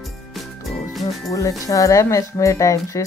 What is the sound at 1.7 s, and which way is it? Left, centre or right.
Speech, left.